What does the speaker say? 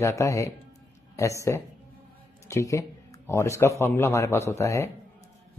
जाता है S से, ठीक है। और इसका फॉर्मूला हमारे पास होता है।